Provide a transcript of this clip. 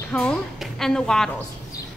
Comb and the wattles.